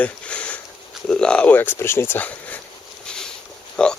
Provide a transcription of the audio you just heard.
Lało jak z prysznica. O,